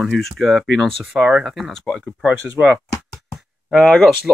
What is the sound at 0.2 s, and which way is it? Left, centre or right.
Speech, centre.